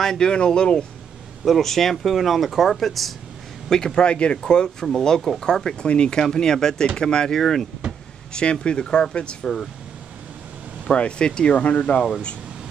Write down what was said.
Mind doing a little shampooing on the carpets? We could probably get a quote from a local carpet cleaning company. I bet they'd come out here and shampoo the carpets for probably $50 or $100.